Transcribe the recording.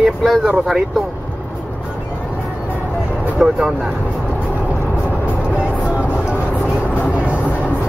En Playas de Rosarito. Esto es onda.